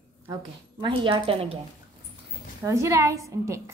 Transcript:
Okay, Mahi, your turn again. Close your eyes and take.